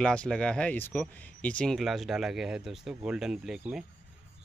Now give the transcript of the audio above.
Glass लगा है, इसको ईचिंग ग्लास डाला गया है दोस्तों, गोल्डन ब्लैक में।